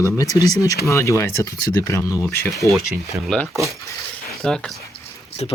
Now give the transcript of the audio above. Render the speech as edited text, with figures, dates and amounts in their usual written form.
Ми цю резиночку, вона надівається тут сюди прям, ну, вообще очень прям легко. Так.